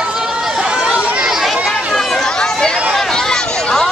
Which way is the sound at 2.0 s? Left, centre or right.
Centre.